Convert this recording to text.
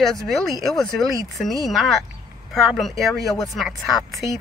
It was really, to me, my problem area was my top teeth.